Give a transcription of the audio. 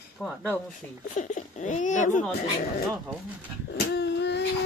Có ở đâu không xì. Đâu lúc nó thì nó hấu.